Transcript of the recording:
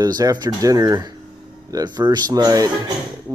After dinner that first night,